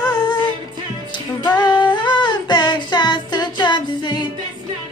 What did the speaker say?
Back shots to disease.